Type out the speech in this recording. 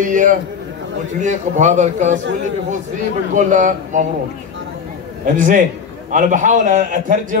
وتليق بهذا الكاس، واللي بيفوز فيه بنقول له مبروك. انزين، أنا بحاول اترجم.